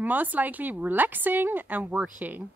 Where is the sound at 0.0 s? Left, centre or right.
Right.